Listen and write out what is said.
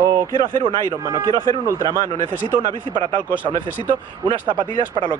O quiero hacer un Ironman, o quiero hacer un Ultraman, o necesito una bici para tal cosa, o necesito unas zapatillas para lo